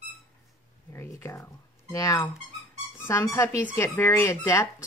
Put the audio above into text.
There you go. Now, some puppies get very adept.